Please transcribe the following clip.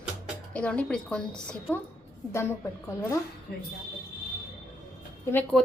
ఇదండి, ఇప్పుడు ఇది కొంతసేపు దమ్ముకు పెట్టుకోవాలి కదా. ఈమె.